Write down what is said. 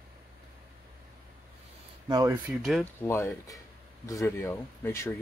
Now, if you did like the video, make sure you